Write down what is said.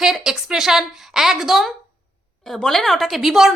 Expression একদম বলে না ওটাকে বিবর্ণ।